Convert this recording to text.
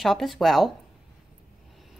Shop as well.